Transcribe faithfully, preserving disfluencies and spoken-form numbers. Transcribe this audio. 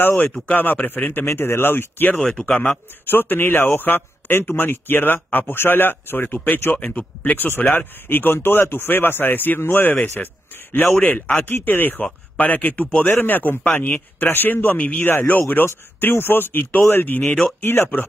Lado de tu cama, preferentemente del lado izquierdo de tu cama, sostené la hoja en tu mano izquierda, apoyala sobre tu pecho, en tu plexo solar, y con toda tu fe vas a decir nueve veces: Laurel, aquí te dejo, para que tu poder me acompañe, trayendo a mi vida logros, triunfos y todo el dinero y la prosperidad.